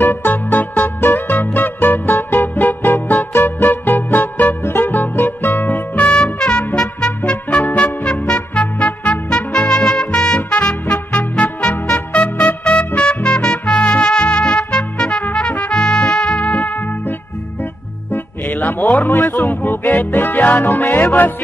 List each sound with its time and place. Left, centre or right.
0.0 s music: left
1.0 s music: left
4.6 s music: left
5.6 s music: left
6.2 s music: centre
9.7 s music: centre
10.9 s music: left
18.8 s a sound: left
19.1 s music: left